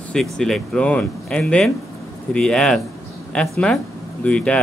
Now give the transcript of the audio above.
6 electron and then 3s, एसमा दुईटा।